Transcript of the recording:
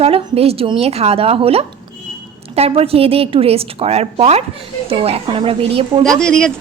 চলো বেশ জমিয়ে খাওয়া দাওয়া হলো। তারপর খেয়ে দিয়ে একটু রেস্ট করার পর তো এখন আমরা বেরিয়ে পড়বো। দাদু এদিকে।